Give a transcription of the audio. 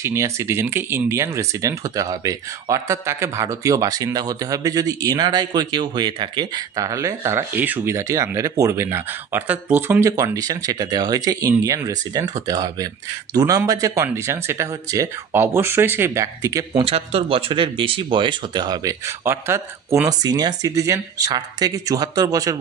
Senior সিটিজেনকে Indian resident হতে হবে, অর্থাৎ তাকে ভারতীয় বাসিন্দা হতে হবে। যদি এনআরআই কেউ হয়ে থাকে, তাহলে তারা এই সুবিধাটির আন্ডারে পড়বে না। অর্থাৎ প্রথম যে কন্ডিশন সেটা দেওয়া হয়েছে, ইন্ডিয়ান রেসিডেন্ট হতে হবে। 2 নম্বর যে কন্ডিশন সেটা হচ্ছে অবশ্যই সেই ব্যক্তিকে 75 বছরের বেশি বয়স হতে হবে। অর্থাৎ কোনো সিনিয়র সিটিজেন 60 থেকে 74 বছর।